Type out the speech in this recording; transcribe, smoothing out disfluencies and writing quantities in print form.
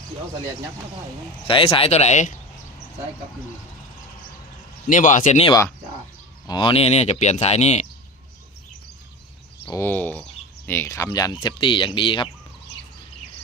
เอาเสลียดยับมาถ่ายไหม สายตัวไหน สายกับนี่ นี่บ่เส้นนี่บ่ จ้า อ๋อ นี่จะเปลี่ยนสายนี่ โอ้ นี่ค้ำยัน safety อย่างดีครับ